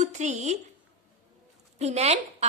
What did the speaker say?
3 in an